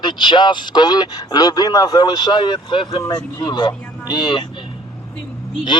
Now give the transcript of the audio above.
Час, коли людина залишає це земне тіло і